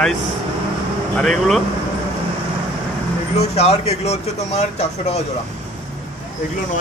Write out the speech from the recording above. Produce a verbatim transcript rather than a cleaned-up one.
Nice. আর এগুলো? এগুলো Shark, এগুলো হচ্ছে তোমার চারশো টাকা জোড়া। এগুলো।